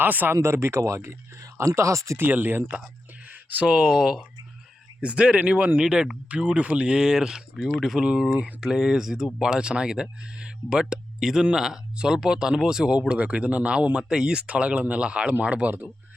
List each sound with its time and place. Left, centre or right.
0.0 s speech: right
0.3 s speech: right
2.1 s speech: right
3.7 s speech: centre